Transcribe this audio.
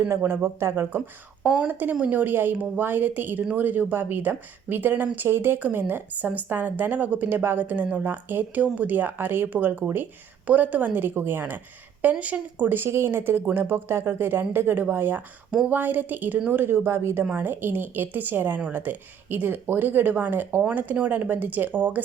ഗുണഭോക്താക്കൾക്കും ഓണത്തിന് മുന്നോടിയായി 3200 രൂപ വീതം വിതരണം ചെയ്തേക്കുമെന്ന് സംസ്ഥാന ധനവകുപ്പിന്റെ ഭാഗത്തു നിന്നുള്ള ഏറ്റവും പുതിയ അറിയിപ്പുകൾ കൂടി പുറത്തു വന്നിരിക്കുകയാണ്. പെൻഷൻ കുടിശ്ശിക ഇനത്തിൽ ഗുണഭോക്താക്കൾക്ക് രണ്ട് ഗഡുവായ 3200 രൂപ വീതമാണ് ഇനി എത്തിച്ചേരാനുള്ളത്. ഇതിൽ ഒരു ഗഡുവാണ് ഓണത്തിനോടനുബന്ധിച്ച് ഓഗസ്റ്റ്.